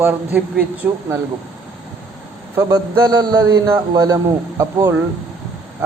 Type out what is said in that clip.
വർദ്ധിപ്പിച്ചു നൽകും. ഫബദ്ദലല്ലദീന ളലമു, അപ്പോൾ.